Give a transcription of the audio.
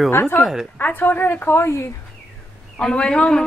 Look at it. I told her to call you on the way home.